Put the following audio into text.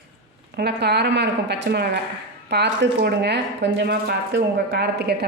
நல்லா காரமாக இருக்கும் பச்சை மிளகா. பார்த்து போடுங்க, கொஞ்சமாக பார்த்து உங்கள் காரத்துக்கு ஏற்ற.